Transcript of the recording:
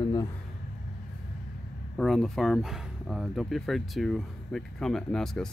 Around the farm, don't be afraid to make a comment and ask us.